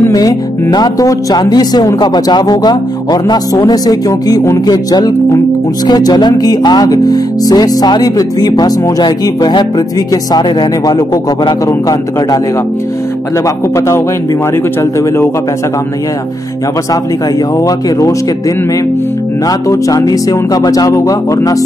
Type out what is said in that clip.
में ना तो चांदी से उनका बचाव होगा और ना सोने से, क्योंकि उसके जलन की आग से सारी पृथ्वी भस्म हो जाएगी। वह पृथ्वी के सारे रहने वालों को घबरा कर उनका अंत कर डालेगा। मतलब आपको पता होगा इन बीमारियों के चलते हुए लोगों का पैसा काम नहीं आया। यहाँ पर साफ लिखा है, यहोवा के रोष के दिन में ना तो चांदी से उनका बचाव होगा और ना।